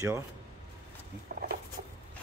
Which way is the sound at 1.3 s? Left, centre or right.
Right.